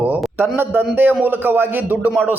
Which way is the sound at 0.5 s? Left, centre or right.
Right.